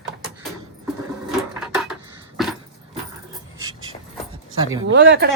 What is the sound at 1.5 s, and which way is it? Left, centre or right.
Cutlery, centre.